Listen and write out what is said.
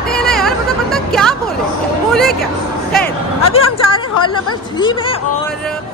ना यार, मतलब बंदा क्या बोले, क्या बोले क्या। खैर अभी हम जा रहे हैं हॉल नंबर 3 में और।